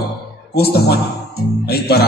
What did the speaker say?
Kusta Juan, ai bara.